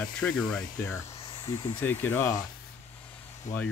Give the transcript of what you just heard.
Trigger right there. You can take it off while you're